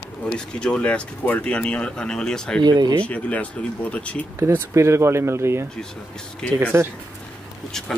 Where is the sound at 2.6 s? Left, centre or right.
Right.